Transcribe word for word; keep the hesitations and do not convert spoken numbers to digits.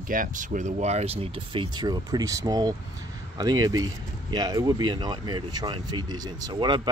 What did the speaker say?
Gaps where the wires need to feed through are pretty small. I think it'd be, yeah, it would be a nightmare to try and feed these in. So what I've